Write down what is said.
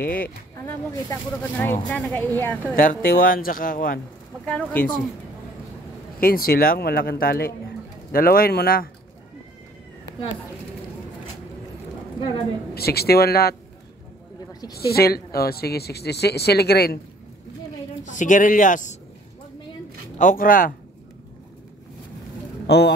Alam mo, kita ko na kanina na nagaihi ako. 31 saka 1. Magkano kangkong? 15. 15 lang, malaking tali. Dalawahin mo na. Yes. 61 lahat. Di ba, 60? Oh, sige, 60. Sili green. Hindi, mayroon pa. Sigarilyas. Huwag na yan. Okra. Oh,